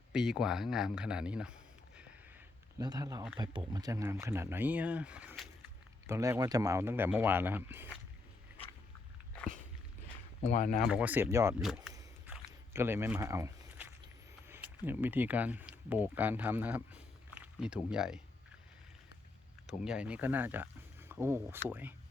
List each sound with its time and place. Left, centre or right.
0.1 s speech: centre
2.7 s speech: centre
10.4 s speech: centre
10.8 s a sound: centre
14.4 s speech: centre
19.6 s speech: centre